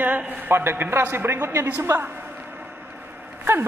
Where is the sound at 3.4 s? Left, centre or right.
Right.